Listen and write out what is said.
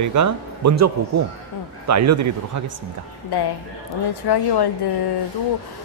저희가 먼저 보고 또 알려드리도록 하겠습니다. 네, 오늘 쥬라기 월드도.